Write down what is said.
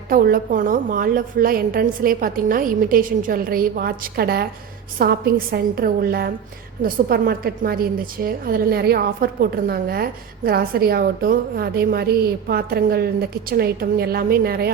உள்ளே போனோம். மாலில் ஃபுல்லாக என்ட்ரன்ஸ்லேயே பார்த்திங்கன்னா imitation jewellery, watch கடை, ஷாப்பிங் சென்டர் உள்ள அந்த சூப்பர் மார்க்கெட் மாதிரி இருந்துச்சு. அதில் நிறைய ஆஃபர் போட்டிருந்தாங்க. கிராசரி ஆகட்டும், அதே மாதிரி பாத்திரங்கள், இந்த கிச்சன் ஐட்டம் எல்லாமே நிறைய.